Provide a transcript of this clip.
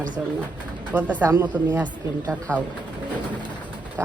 জন্য। বলতেছে আম্মু তুমি আইসক্রিমটা খাও।